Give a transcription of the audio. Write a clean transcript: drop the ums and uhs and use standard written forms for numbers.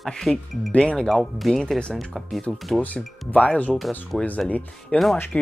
Achei bem legal, bem interessante o capítulo, trouxe várias outras coisas ali. Eu não acho que